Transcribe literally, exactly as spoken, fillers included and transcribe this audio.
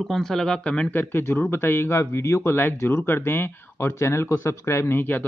कौन सा लगा कमेंट करके जरूर बताइएगा। वीडियो को लाइक जरूर कर दें और चैनल को सब्सक्राइब नहीं किया तो।